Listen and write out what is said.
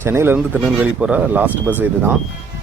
சென்னையிலேருந்து திருநெல்வேலி போகிற last bus இதுதான்.